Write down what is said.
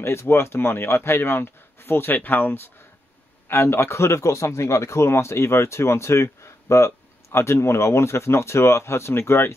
It's worth the money. I paid around £48, and I could have got something like the Cooler Master Evo 212, but I didn't want to. I wanted to go for Noctua. I've heard so many great